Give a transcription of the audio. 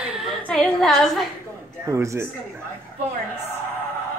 I love. Who is it? Borns.